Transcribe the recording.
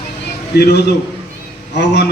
ఈరోజు ఆహ్వానం.